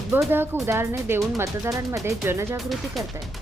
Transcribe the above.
उद्बोधक उदाहरणे देऊन मतदारांमध्ये जनजागृती करतायत.